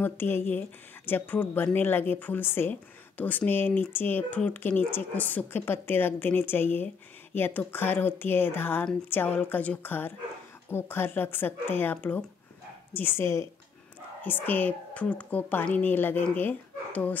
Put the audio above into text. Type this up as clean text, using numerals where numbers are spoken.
होती है ये, जब फ्रूट बनने लगे फूल से तो उसमें नीचे फ्रूट के नीचे कुछ सूखे पत्ते रख देने चाहिए, या तो खर होती है धान चावल का जो खर, वो खर रख सकते हैं आप लोग, जिससे इसके फ्रूट को पानी नहीं लगेंगे। तो।